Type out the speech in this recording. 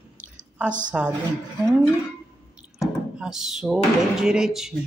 Assado. Assou bem direitinho.